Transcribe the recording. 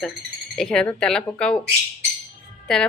এখানে তো তেলাপোকাও।